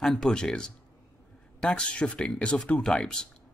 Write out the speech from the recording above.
and purchase. Tax shifting is of two types.